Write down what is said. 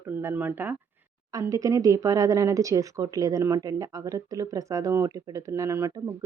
ఉందనమాట. అందుకని దీపారాధన అనేది చేసుకోవట్లేదు అనమాట అండి. అగరత్తులు ప్రసాదం ఒకటి పెడుతున్నాను అనమాట. ముగ్గు.